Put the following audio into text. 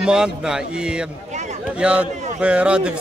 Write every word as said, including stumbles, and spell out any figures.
Командна, і я би радив.